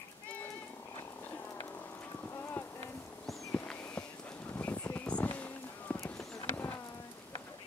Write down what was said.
Alright then. See you soon. Love you, bye.